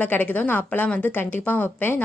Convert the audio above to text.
கிடைக்குதோ நான் அப்போல்லாம் வந்து கண்டிப்பாக வைப்பேன்.